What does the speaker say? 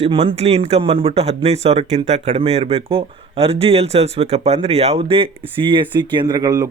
Monthly income ಬಂದ್ಬಿಟ್ಟು 15,000ಕ್ಕಿಂತ ಕಡಿಮೆ ಇರಬೇಕು. ಅರ್ಜಿ ಎಲ್ಲಿ ಸಲ್ಲಿಸಬೇಕಪ್ಪ ಅಂದರೆ ಯಾವುದೇ CSC ಕೇಂದ್ರಗಳಲ್ಲೂ.